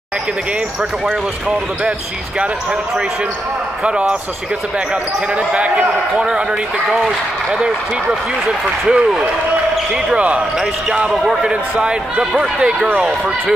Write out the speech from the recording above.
Back in the game, Cricket Wireless call to the bench. She's got it, penetration cut off, so she gets it back out to Kinnunen, back into the corner, underneath it goes, and there's Teedra Fusion for two. Teedra, nice job of working inside the birthday girl for two.